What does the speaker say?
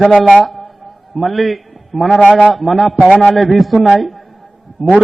ప్రజలల్లా మళ్ళీ మన రాగా మన పవనాలే వీస్తున్నాయి. మూడు.